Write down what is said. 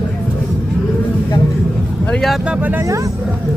Ariata pala ya.